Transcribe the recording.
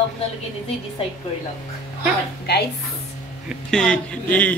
আপোনালোকে নিজেই ডিচাইড কৰি লওক গাইজ।